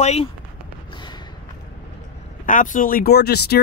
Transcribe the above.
Absolutely gorgeous steering.